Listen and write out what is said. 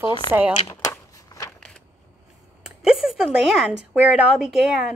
Full sail. This is the land where it all began.